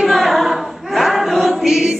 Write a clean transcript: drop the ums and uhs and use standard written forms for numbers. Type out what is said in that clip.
Като ти.